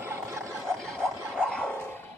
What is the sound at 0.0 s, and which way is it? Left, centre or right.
Snicker, centre.